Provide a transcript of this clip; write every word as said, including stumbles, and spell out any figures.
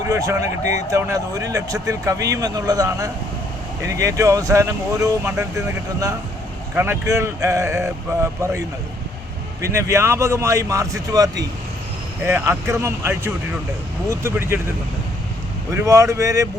ഭൂരിപക്ഷമാണ് കിട്ടിയത്. ഇത്തവണ അത് ഒരു ലക്ഷത്തിൽ കവിയും എന്നുള്ളതാണ് എനിക്ക് ഏറ്റവും അവസാനം ഓരോ മണ്ഡലത്തിൽ നിന്ന് കിട്ടുന്ന കണക്കുകൾ ഏ, ഏ, പ- പറയുന്നത്. പിന്നെ വ്യാപകമായി മാർക്സിസ്റ്റ് പാർട്ടി ഏ, അക്രമം അഴിച്ചുവിട്ടിട്ടുണ്ട്. ബൂത്ത് പിടിച്ചെടുത്തിട്ടുണ്ട്. ഒരുപാട് പേരെ.